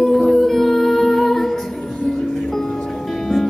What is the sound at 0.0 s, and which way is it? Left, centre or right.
Music, centre.